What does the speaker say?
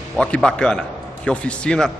Ó que bacana, que oficina